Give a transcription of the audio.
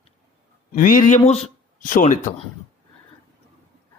వీర్యము శోణితం.